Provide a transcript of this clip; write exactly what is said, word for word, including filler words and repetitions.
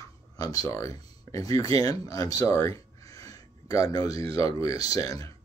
I'm sorry. If you can, I'm sorry. God knows he's ugly as sin.